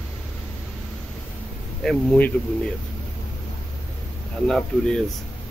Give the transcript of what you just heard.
É muito bonito. A natureza.